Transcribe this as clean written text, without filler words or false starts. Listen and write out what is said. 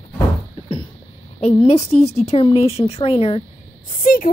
A Misty's Determination Trainer Secret.